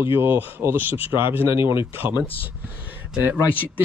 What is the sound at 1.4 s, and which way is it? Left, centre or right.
Speech, right.